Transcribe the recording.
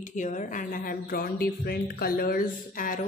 Here, and I have drawn different colors arrow.